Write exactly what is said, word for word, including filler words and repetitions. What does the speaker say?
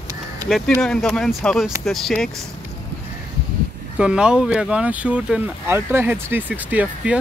Let me know in comments how is the shakes. So now we are gonna shoot in Ultra H D sixty F P S.